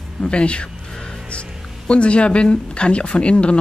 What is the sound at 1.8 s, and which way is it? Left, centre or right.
Speech, left.